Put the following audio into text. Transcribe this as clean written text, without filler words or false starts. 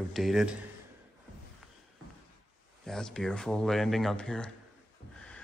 Dated. Yeah, it's beautiful landing up here.